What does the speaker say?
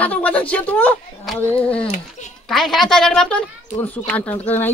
तो वजन छे तू। अरे। काय खेळा तार याडी बाप तो? तोन सुकान टंट करे ना।